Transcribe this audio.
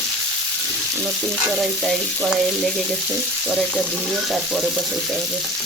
নতুন কড়াই, তাই কড়াইয়ে লেগে গেছে। কড়াইটা ধুয়ে তারপরে বসাইতে হবে।